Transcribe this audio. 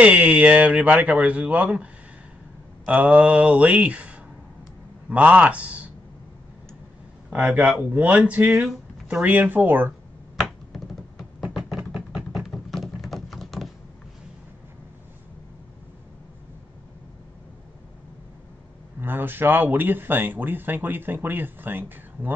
Hey, everybody, Cowboys, welcome. Leaf. Moss. I've got 1, 2, 3, and 4. Michael Shaw, what do you think? What do you think? What do you think? What do you think?